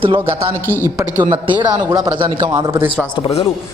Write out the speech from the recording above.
గతానికి ఇప్పటికీ ఉన్న తేడాను కూడా ప్రజానికం, ఆంధ్రప్రదేశ్ రాష్ట్ర ప్రజలు.